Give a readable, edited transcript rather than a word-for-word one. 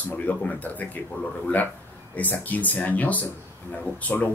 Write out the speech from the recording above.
Se me olvidó comentarte que por lo regular es a 15 años, solo.